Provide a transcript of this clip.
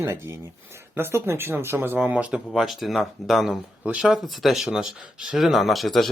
Надійні. Наступним чином, що ми з вами можете побачити на даному лещату, це те, що ширина наших зажимів.